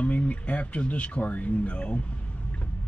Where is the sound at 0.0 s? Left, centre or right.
Left.